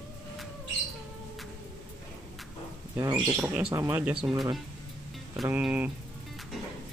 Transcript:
Ya, untuk roknya sama aja sebenarnya. Kadang.